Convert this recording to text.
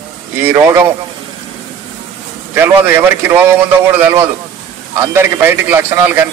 ఈ రోగం తెలియదు, ఎవరికి రోగం ఉందో కూడా తెలియదు, అందరికి బయటికి లక్షణాలు.